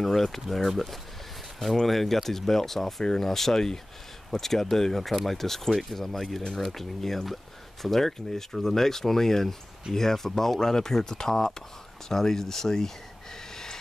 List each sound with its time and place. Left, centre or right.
0.5 s speech: centre
3.0 s speech: left
3.3 s speech: centre